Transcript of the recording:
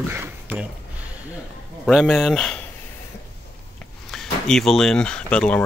Yeah. Ram-Man, Evil-Lyn, Battle Armor.